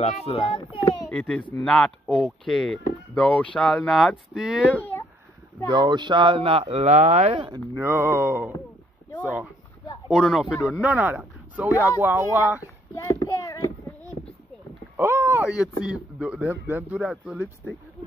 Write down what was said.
It is not okay. Thou shalt not steal. Thou shalt not lie. No. So, I don't know if you do none of that. So we are going to walk. Your parents' lipstick. Oh, your teeth. Them do that to lipstick.